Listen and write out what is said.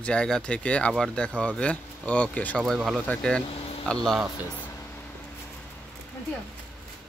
জায়গা থেকে আবার দেখা হবে। ওকে, সবাই ভালো থাকেন, আল্লাহ হাফেজ।